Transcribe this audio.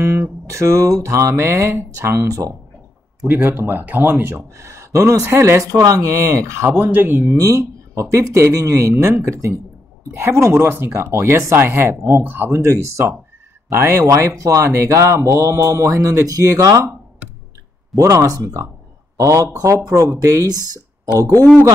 To 다음에 장소. 우리 배웠던 뭐야? 경험이죠. 너는 새 레스토랑에 가본 적이 있니? Fifth Avenue에 있는? 그랬더니 have로 물어봤으니까 yes, I have. 가본 적 있어. 나의 와이프와 내가 뭐 뭐 뭐 했는데 뒤에가 뭐라고 나왔습니까? A couple of days ago가.